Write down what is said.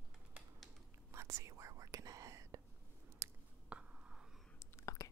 Let's see where we're gonna head. Um, okay.